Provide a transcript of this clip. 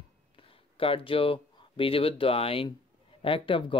কার্য বিধিবদ্ধ আইন, অ্যাক্ট অফ।